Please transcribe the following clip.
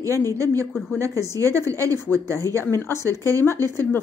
يعني لم يكن هناك زيادة في الألف والتاء، هي من أصل الكلمة.